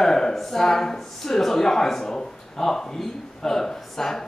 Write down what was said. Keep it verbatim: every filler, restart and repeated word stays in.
二、三、四的时候要换手，然后一、二、三。